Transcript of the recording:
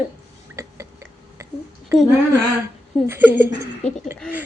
Nē, nē.